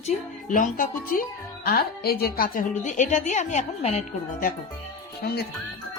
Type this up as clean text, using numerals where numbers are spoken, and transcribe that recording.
লঙ্কা কুচি আর এই যে কাঁচা হলুদি, এটা দিয়ে আমি এখন ম্যারিনেট করব। দেখো সঙ্গে থাকো।